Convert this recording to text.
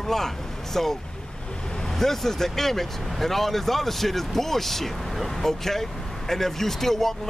Line. So this is the image, and all this other shit is bullshit, okay? And if you still walking